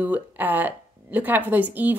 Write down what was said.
Look out for those evil.